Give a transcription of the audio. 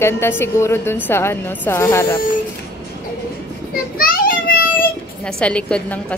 Ganda siguro dun sa ano, sa harap. The fireworks! Nasa likod ng.